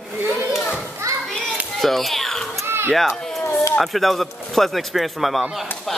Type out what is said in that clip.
So, yeah. I'm sure that was a pleasant experience for my mom.